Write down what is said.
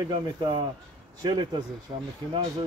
גם את השלט הזה, שהמכינה הזו.